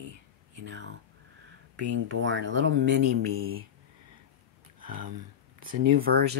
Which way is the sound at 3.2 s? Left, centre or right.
Centre.